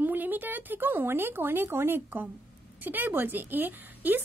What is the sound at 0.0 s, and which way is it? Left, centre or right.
Speech, right.